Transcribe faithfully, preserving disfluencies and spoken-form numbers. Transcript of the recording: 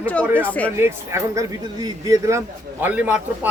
পরে আপনার নেক্সট এখনকার ভিডিও দিয়ে দিলাম অনলি মাত্র।